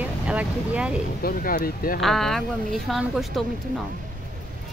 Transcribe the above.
Ela queria areia. Areia e terra, a água mesmo, ela não gostou muito não.